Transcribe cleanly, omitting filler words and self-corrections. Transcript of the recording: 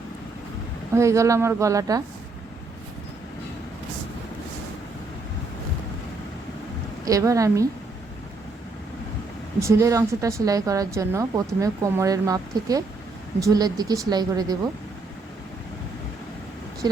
হয়ে গেল আমার গলাটা। এবার আমি ঝুলের অংশটা সেলাই করার জন্য প্রথমে কোমরের মাপ থেকে ঝুলের দিকে সেলাই করে দেব।